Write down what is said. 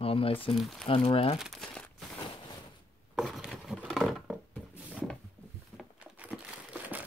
All nice and unwrapped.